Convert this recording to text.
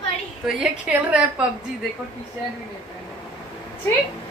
तो ये खेल रहे हैं पबजी, देखो टी शर्ट भी नहीं पहने। ठीक।